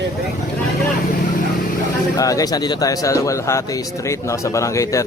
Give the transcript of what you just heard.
Guys, nandito tayo sa Luwalhati Street, no, sa Barangay